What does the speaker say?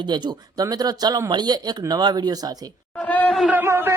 દેજો. તો મિત્રો, ચાલો મળીએ એક નવા વિડીયો સાથે. નરેન્દ્ર મોદી.